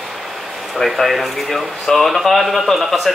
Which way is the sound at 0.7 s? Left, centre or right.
Centre.